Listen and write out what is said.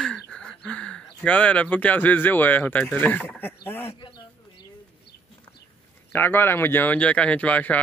Galera, porque às vezes eu erro, tá entendendo? Agora, Mudinha, onde é que a gente vai achar?